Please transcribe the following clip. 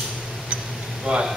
Right.